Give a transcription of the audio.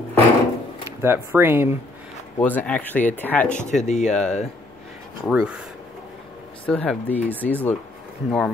That frame wasn't actually attached to the roof. Still have these. These look normal.